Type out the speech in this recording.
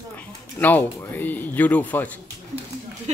No, you do first.